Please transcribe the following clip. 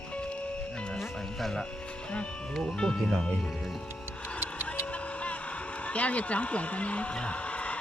นั่นละไปกันละ โอ้โหพี่น้องเอ้ย แก้วเห็ดสองถ้วยไปไง